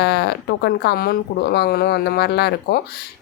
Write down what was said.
டோக்கனுக்கு amount வாங்கணும், அந்த மாதிரிலாம் இருக்கும்.